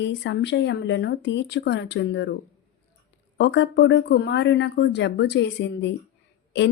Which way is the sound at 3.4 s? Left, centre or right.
Left.